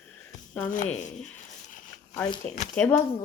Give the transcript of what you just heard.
그 다음에 아이템 대박인 거.